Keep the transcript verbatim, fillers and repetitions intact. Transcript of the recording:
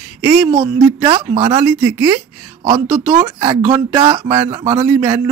এই মন্দিরটা মানালি থেকে অন্তত এক ঘন্টা, মানালির ম্যান।